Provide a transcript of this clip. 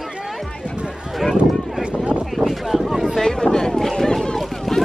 Save the day.